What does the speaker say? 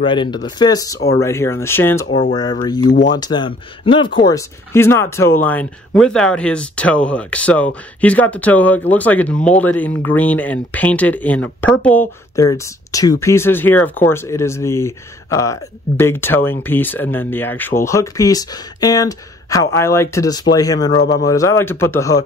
Right into the fists or right here on the shins or wherever you want them. And then of course, he's not Towline without his toe hook. So he's got the toe hook. It looks like it's molded in green and painted in purple. There's two pieces here. Of course, it is the big toeing piece and then the actual hook piece. And how I like to display him in robot mode is I like to put the hook